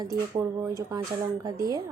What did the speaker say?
দিয়ে করবো, ওই যে কাঁচা লঙ্কা দিয়ে।